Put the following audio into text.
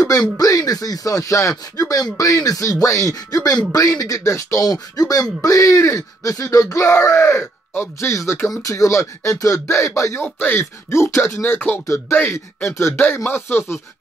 You've been bleeding to see sunshine. You've been bleeding to see rain. You've been bleeding to get that stone. You've been bleeding to see the glory of Jesus to come into your life. And today, by your faith, you touching that cloak today. And today, my sisters,